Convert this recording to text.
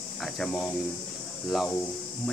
อาจจะมอง เราไม่